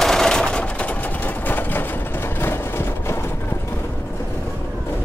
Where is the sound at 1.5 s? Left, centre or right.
Left.